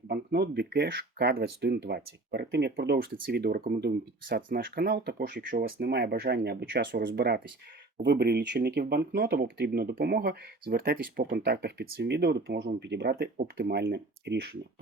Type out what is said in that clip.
Банкнот Bcash K2120. Перед тим, як продовжити це відео, рекомендую підписатися на наш канал. Також, якщо у вас немає бажання або часу розбиратись у виборі лічильників банкнот або потрібна допомога, звертайтесь по контактах під цим відео, допоможемо підібрати оптимальне рішення.